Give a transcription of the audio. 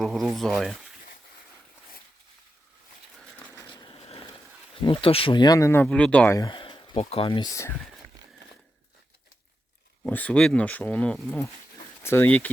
Прогрузає. Ну та що, я не наблюдаю покамість. Ось видно, що воно, ну, це якісь.